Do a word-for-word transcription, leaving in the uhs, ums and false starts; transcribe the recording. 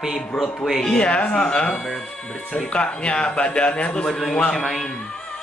Broadway. Iya, ya sih, heeh. Ber- bercerita. Mukanya, badannya tuh semua Body language main.